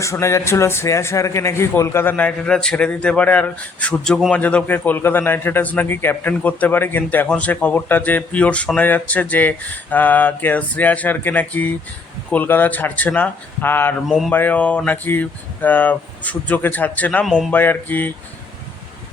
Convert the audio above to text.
শোনা যাচ্ছিলো শ্রেয়াস আয়ারকে নাকি কলকাতা নাইট রাইডার্স ছেড়ে দিতে পারে, আর সূর্যকুমার যাদবকে কলকাতা নাইট রাইডার্স নাকি ক্যাপ্টেন করতে পারে। কিন্তু এখন সে খবরটা যে পিওর শোনা যাচ্ছে যে শ্রেয়াস আয়ারকে নাকি কলকাতা ছাড়ছে না, আর মুম্বাইও নাকি সূর্যকে ছাড়ছে না। মুম্বাই আর কি।